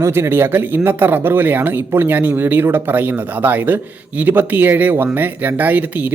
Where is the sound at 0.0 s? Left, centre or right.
Right.